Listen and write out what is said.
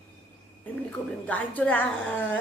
এমনি করবেন, গায়ে জোরে।